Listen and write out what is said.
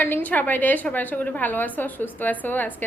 Morning সবাই রে, সবাই আশা করি ভালো আছো, সুস্থ আছো। আজকে।